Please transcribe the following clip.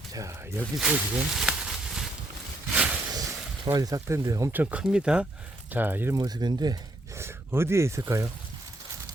자, 여기서 지금 도화지 싹트인데 엄청 큽니다. 자, 이런 모습인데 어디에 있을까요?